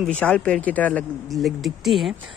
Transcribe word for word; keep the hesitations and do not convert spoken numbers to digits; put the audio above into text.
विशाल पेड़ की तरह लग, लग दिखती है।